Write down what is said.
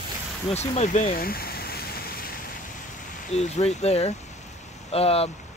You want to see my van is right there.